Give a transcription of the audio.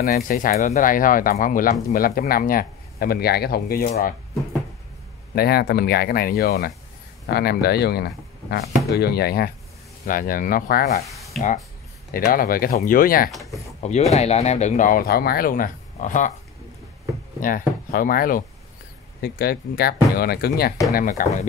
Anh em sẽ xài lên tới đây thôi, tầm khoảng 15 15.5 nha. Thì mình gài cái thùng kia vô rồi. Đây ha, thì mình gài cái này vô nè. Đó, anh em để vô như nè. Đó, đưa vô như vậy ha, là nó khóa lại. Đó. Thì đó là về cái thùng dưới nha. Thùng dưới này là anh em đựng đồ thoải mái luôn nè. Đó. Nha, thoải mái luôn. Thiết kế cứng cáp, nhựa này cứng nha. Anh em là cầm này.